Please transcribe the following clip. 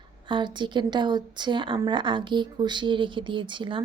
আর চিকেনটা হচ্ছে আমরা আগেই কষিয়ে রেখে দিয়েছিলাম।